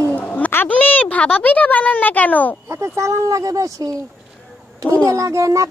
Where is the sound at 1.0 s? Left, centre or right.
Left.